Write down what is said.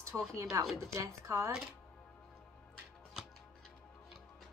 Talking about with the Death card.